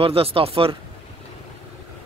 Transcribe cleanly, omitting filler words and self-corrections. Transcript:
ज़बरदस्त ऑफर।